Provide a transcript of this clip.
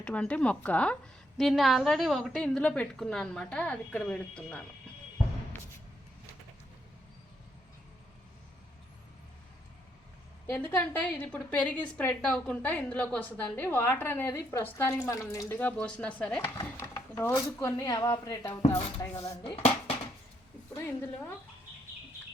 అటువంటి మొక్క. దీన్ని ఆల్రెడీ ఒకటి ఇందులో పెట్టుకున్నాను అనమాట, అది ఇక్కడ పెడుతున్నాను. ఎందుకంటే ఇది ఇప్పుడు పెరిగి స్ప్రెడ్ అవ్వకుండా ఇందులోకి వస్తుందండి. వాటర్ అనేది ప్రస్తుతానికి మనం నిండుగా పోసినా సరే రోజు కొన్ని ఎవాపరేట్ అవుతూ ఉంటాయి కదండి. ఇప్పుడు ఇందులో